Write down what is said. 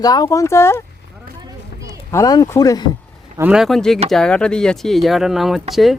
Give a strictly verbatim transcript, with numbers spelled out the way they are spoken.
गाँव कौन सा है? হারানখুড়ে। আমরা এখন যে জায়গাটা দিয়ে যাচ্ছি, এই জায়গাটার নাম হচ্ছে।